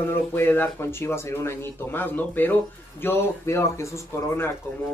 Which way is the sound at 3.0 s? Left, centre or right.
Left.